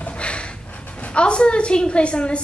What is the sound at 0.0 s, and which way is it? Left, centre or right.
A woman's voice, left.